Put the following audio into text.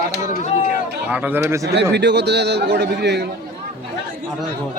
8,000-এ বেশি দিল। ভিডিও করতে যায়, গোটা বিক্রি হয়ে গেল।